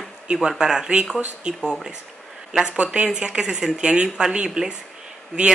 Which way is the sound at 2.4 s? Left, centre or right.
Centre.